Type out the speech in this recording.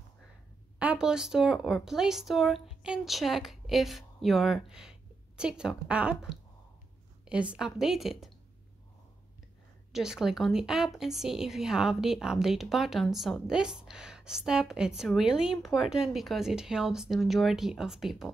Apple Store or Play Store and check if your TikTok app is updated. Just click on the app and see if you have the update button. So this step, it's really important because it helps the majority of people.